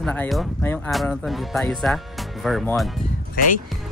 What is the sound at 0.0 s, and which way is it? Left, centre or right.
Speech, centre.